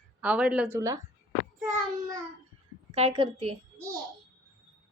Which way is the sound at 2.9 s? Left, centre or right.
Right.